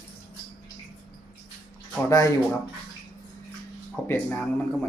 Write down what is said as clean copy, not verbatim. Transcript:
พอได้อยู่ครับ พอเปียกน้ำแล้วมันก็เหมือน